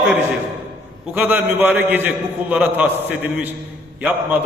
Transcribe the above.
Vereceğiz. Bu kadar mübarek gece bu kullara tahsis edilmiş. Yapmadan.